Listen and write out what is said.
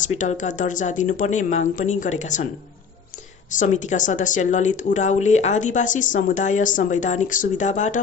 हस्पिटलका दर्जा दिनुपर्ने माग पनि गरेका छन्। समितिका सदस्य ललित उराउले आदिवासी समुदाय संवैधानिक सुविधाबाट।